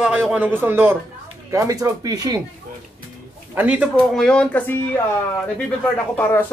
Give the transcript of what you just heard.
Kayo kung anong gustong lure gamit sa mag-fishing. Andito po ako ngayon kasi nagpe-prepare ako para sa